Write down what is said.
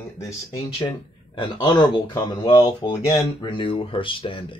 This ancient and honorable Commonwealth will again renew her standing.